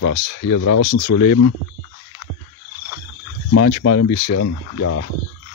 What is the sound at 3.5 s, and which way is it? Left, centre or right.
Speech, left.